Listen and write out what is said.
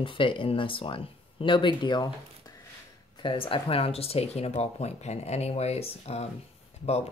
Fit in this one. No big deal, because I plan on just taking a ballpoint pen anyways.